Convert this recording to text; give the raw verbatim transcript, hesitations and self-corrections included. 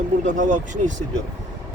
Buradan hava akışını hissediyorum.